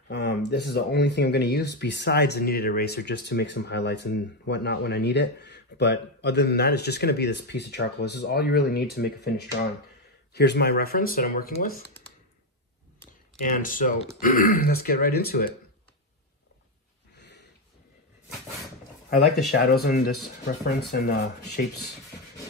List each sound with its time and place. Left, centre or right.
0.1 s speech: left
13.5 s speech: left
19.5 s speech: left